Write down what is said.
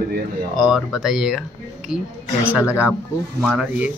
और बताइएगा कि कैसा लगा आपको हमारा ये।